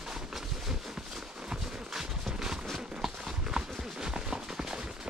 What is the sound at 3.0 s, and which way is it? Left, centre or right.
Clip-clop, centre.